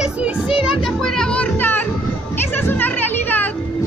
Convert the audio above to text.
Se suicidan después de abortar. Esa es una realidad.